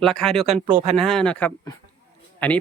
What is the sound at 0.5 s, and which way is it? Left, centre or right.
Speech, right.